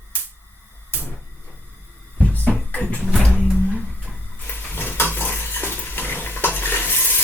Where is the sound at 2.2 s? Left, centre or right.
Left.